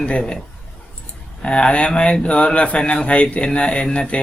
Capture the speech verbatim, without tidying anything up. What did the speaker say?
தேவை. அதே மாதிரி டோரில் ஃபெனல் ஹைட் என்ன என்ன தேவை.